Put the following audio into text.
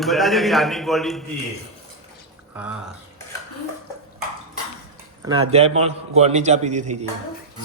ચાની ગોળી જ દઈએ. હા, અને અધ્યાય પણ ગોળની ચા પીધી થઈ જઈ.